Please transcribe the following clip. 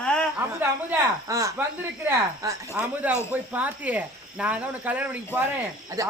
அமுதா அமுதா வந்திருக்கிற அமுதாவை போய் பாத்தியே, நான் தான் உன்னை கல்யாணம் பண்ணிக்க போறேன்.